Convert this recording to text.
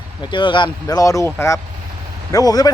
เดี๋ยวเจอกัน เดี๋ยวรอดูนะครับ เดี๋ยวผมจะไป